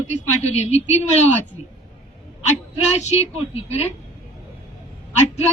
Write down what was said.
Notice पाठवली आहे. मी तीन वेळा वाचली. 1800 कोटी, करेक्ट? 18.